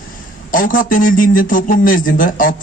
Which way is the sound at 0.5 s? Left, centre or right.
Left.